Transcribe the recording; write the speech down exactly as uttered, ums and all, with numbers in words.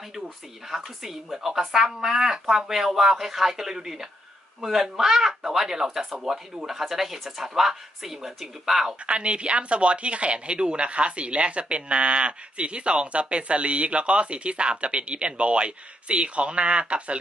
ให้ดูสีนะคะ คือสีเหมือน Orgasm มาก ความแวววาวคล้ายๆกันเลยดูดีเนี่ย เหมือนมาก แต่ว่าเดี๋ยวเราจะ swatch ให้ดูนะคะ จะได้เห็นชัดๆว่าสีเหมือนจริงหรือเปล่า อันนี้พี่อ้ำ swatch ที่แขนให้ดูนะคะ สีแรกจะเป็นนา สีที่ สอง จะเป็น Sleek แล้วก็สีที่ สาม จะเป็น EVEANDBOY สีของนากับ